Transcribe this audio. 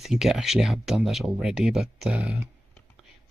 Think I actually have done that already, but.